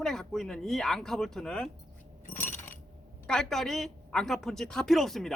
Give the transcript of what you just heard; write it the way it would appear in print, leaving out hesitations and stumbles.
손에 갖고 있는 이 앙카볼트는 깔깔이, 앙카펀치 다 필요 없습니다.